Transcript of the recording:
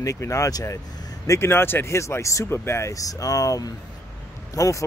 Nicki Minaj had. Nicki Minaj had hits like Super Bass, Moment for